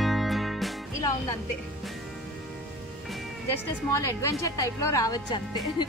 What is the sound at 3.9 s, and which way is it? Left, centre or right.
A woman's voice, centre.